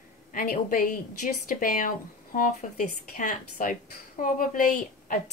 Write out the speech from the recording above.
And it will be just about half of this cap, so probably a